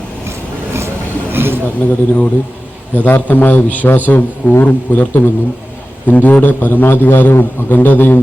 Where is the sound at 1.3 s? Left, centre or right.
Right.